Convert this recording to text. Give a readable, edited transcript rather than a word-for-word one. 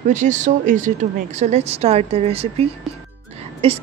which is so easy to make. So let's start the recipe.